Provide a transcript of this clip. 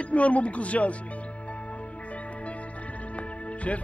Etmiyor mu bu kızcağız? Şef.